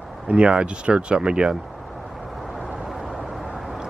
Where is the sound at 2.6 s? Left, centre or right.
Centre.